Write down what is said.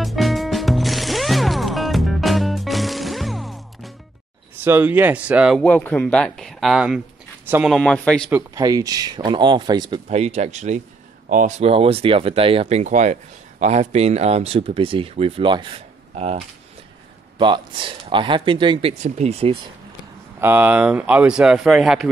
So yes, welcome back. Someone on my Facebook page, on our Facebook page actually, asked where I was the other day. I've been quiet. I have been super busy with life, but I have been doing bits and pieces. I was very happy.